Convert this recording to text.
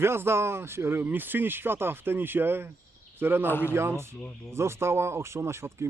Gwiazda, mistrzyni świata w tenisie, Serena Williams, została ochrzczona świadkiem.